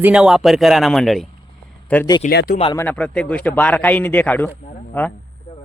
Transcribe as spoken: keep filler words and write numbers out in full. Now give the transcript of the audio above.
वापर करा ना मंडळी. तर देखील या तुम्हाला म्हणा प्रत्येक गोष्ट बारकाईने देखाडू. हा.